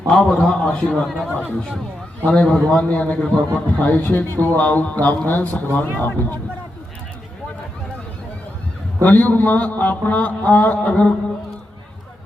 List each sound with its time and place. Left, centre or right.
0.1 s a man's voice: centre
2.2 s a man's voice: centre
9.0 s a man's voice: left